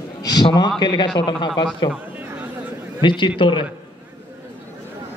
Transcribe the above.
समा के लेखा शॉट ना पास चो निश्चित तौर रे।